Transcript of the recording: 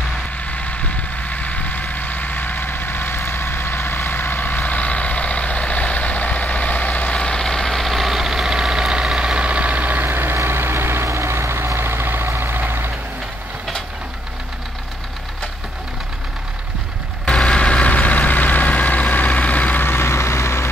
(no speech)